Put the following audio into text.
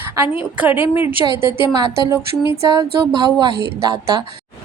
आणि खडे मीठ जे आहे तर ते माता लक्ष्मीचा जो भाऊ आहे दाता.